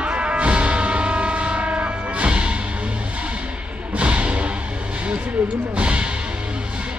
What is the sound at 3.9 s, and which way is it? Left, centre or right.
Music, right.